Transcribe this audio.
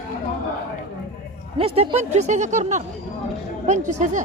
नुसते 25 ह्याचं करणार, 25 ह्याचं.